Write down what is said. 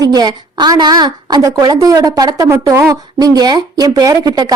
ஆனா அந்த குழந்தையோட படத்தை மட்டும் நீங்க என் பேரக்கிட்ட.